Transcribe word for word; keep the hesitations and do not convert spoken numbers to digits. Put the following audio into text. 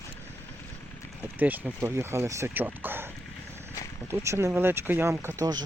Фактично проїхали все чітко. А тут ще невеличка ямка теж.